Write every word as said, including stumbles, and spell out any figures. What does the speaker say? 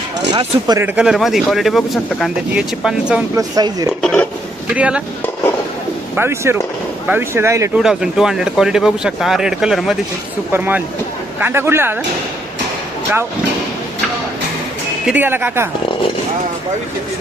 हा super red colour मध्ये quality बघू शकता कांद्याची. याची पंचावन्न प्लस साईज आहे रेड कलर. किती गेला? बावीसशे रुपये. बावीसशे जायले, two thousand two hundred. Quality बघू शकता. हा रेड कलर मध्ये सुपर माल. कांदा कुठला आता? गाव किती गेला काका?